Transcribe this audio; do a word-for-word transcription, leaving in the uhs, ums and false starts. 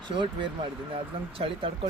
Shirt wear ಮಾಡಿದ್ದೀನಿ. ಅದು ನಂಗೆ ಚಳಿ ತಡ್ಕೊಳ್ಳಿ.